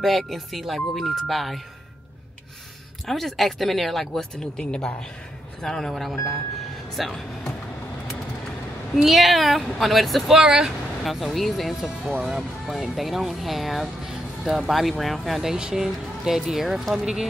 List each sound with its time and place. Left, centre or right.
0.0 s speech: centre
3.1 s speech: centre
8.9 s speech: centre
12.1 s speech: right
12.4 s speech: centre
15.5 s speech: centre